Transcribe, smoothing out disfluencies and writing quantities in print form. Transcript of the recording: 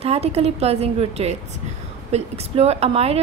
Aesthetically pleasing retreats. We'll explore a